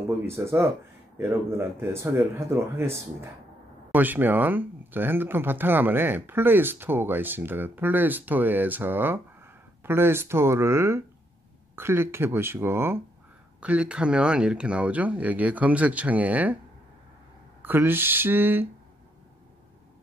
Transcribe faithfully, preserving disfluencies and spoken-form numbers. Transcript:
방법이 있어서 여러분들한테 소개를 하도록 하겠습니다. 보시면 핸드폰 바탕화면에 플레이스토어가 있습니다. 플레이스토어에서 플레이스토어를 클릭해 보시고, 클릭하면 이렇게 나오죠. 여기에 검색창에 글씨